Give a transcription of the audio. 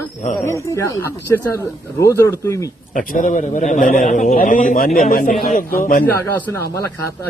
त्या अक्षरशः रोज रडतोय मी. अच्छा, नाही, हो, मान्य मान्य मान्य. जागा असून आम्हाला खाता.